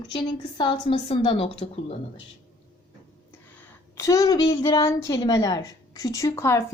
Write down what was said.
Türkçenin kısaltmasında nokta kullanılır. Tür bildiren kelimeler küçük harf.